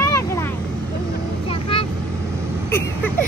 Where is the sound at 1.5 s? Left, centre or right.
Centre.